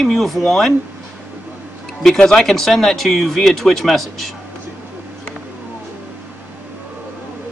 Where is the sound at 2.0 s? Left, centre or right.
Centre.